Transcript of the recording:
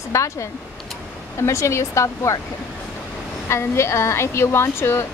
Button, the machine will stop work. And if you want to